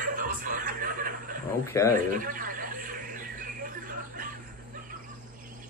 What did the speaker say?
Okay.